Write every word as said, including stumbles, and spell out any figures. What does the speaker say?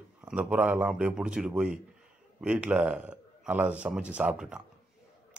அந்த புறாவெல்லாம் அப்படியே பிடிச்சிட்டு போய் வீட்டில் நல்லா சமைச்சு சாப்பிட்டுட்டான்.